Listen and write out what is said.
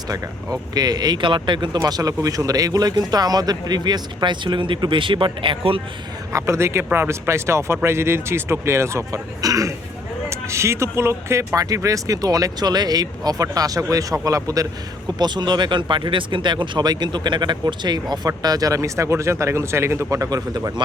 টাকা। ওকে, এই কালারটা কিন্তু মাশাআল্লাহ খুবই সুন্দর। এগুলো কিন্তু আমাদের প্রিভিয়াস প্রাইস ছিল কিন্তু একটু বেশি, বাট এখন আপনাদেরকে প্রাইসটা অফার প্রাইসে দিয়ে দিচ্ছি, stock clearance offer. শীত উপলক্ষে পার্টি ড্রেস কিন্তু অনেক চলে। এই অফারটা আশা করি সকল আপুদের খুব পছন্দ হবে, কারণ পার্টি ড্রেস কিন্তু এখন সবাই কিন্তু কেনাকাটা করছে। এই অফারটা যারা মিস না করেছেন তারা কিন্তু চাইলে কিন্তু কন্ট্যাক্ট করে ফেলতে পারেন।